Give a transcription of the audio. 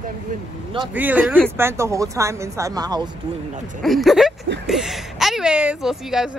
We literally spent the whole time inside my house doing nothing. Anyways, we'll see you guys.